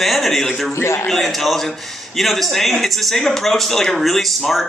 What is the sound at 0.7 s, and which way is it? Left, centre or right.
Speech, left.